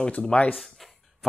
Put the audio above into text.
E tudo mais.